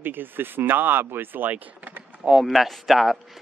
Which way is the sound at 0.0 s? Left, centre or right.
Right.